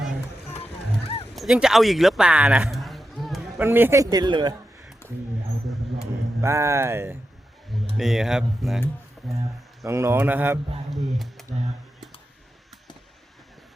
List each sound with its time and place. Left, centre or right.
0.5 s music: left
1.3 s a man's voice: centre
6.4 s speech: centre